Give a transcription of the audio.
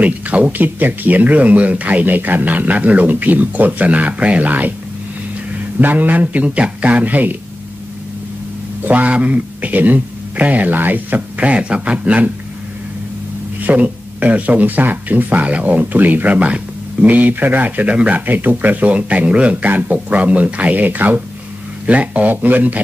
ฤษเขาคิดจะเขียนเรื่องเมืองไทยในขณะนั้นลงพิมพ์โฆษณาแพร่หลาย ดังนั้นจึงจัดการให้ ความเห็นแพร่หลายแพร่สะพัดนั้น ทรงทราบถึงฝ่าละอองธุลีพระบาทมีพระราชดำรัสให้ทุกกระทรวงแต่งเรื่องการปกครองเมืองไทยให้เขา และออกเงินแผ่น